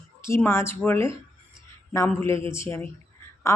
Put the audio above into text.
কি মাছ বলে, নাম ভুলে গেছি আমি।